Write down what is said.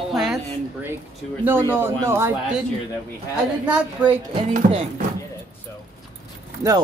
Plants. And break two or three of the ones last year that we had. I did not break anything. Get it, so. No.